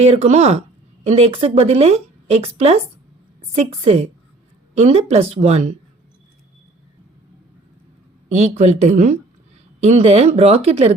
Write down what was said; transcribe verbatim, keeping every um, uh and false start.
இருக்குமா? இந்த எக்ஸுக்கு பதில் X plus six, இந்த plus one equal to இந்த ப்ராக்கெட்டில்.